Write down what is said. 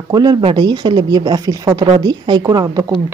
كل المريخ اللي بيبقى في الفترة دي هيكون عندكم.